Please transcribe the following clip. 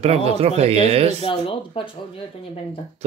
Prawda, trochę jest. Patrz, o nie, to nie będę.